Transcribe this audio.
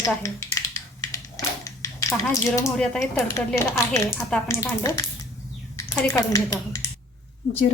आहे. पहा, जिरं मोहरी आता हे तडतडलेलं आहे. आता आपण हे भांडं खाली काढून घेत आहोत. जिरं.